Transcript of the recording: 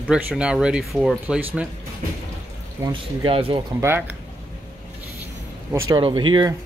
Bricks are now ready for placement. Once you guys all come back, we'll start over here.